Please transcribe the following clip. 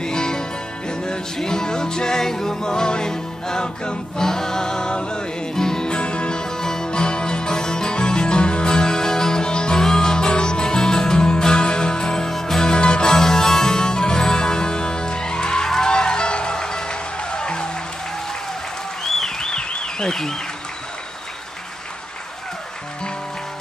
In the jingle jangle morning, I'll come following you. Thank you.